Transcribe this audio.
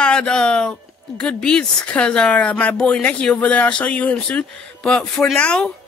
Good beats, cause my boy Nekki over there, I'll show you him soon. But for now,